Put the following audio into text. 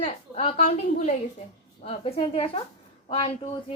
Counting ভুলে গেছে। পেছনের দিকে আসো। 1 2 3।